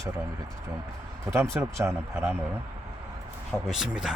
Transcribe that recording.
처럼 이렇게 좀 부담스럽지 않은 바람을 하고 있습니다.